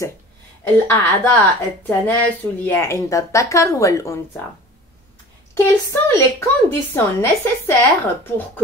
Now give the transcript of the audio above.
الأعضاء التناسلية عند الذكر والأنثى. Quelles sont les conditions nécessaires pour que